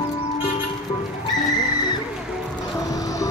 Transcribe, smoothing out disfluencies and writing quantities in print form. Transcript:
(no speech)